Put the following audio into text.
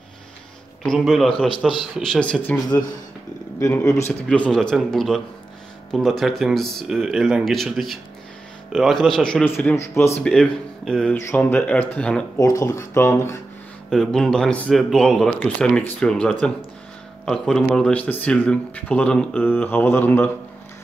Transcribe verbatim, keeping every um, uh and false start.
Durum böyle arkadaşlar. İşte setimizde, benim öbür seti biliyorsunuz zaten burada. Bunu da tertemiz elden geçirdik. Arkadaşlar şöyle söyleyeyim, burası bir ev. Şu anda erte, hani ortalık dağınık. Bunu da hani size doğal olarak göstermek istiyorum zaten. Akvaryumları da işte sildim. Pipoların e, havalarında.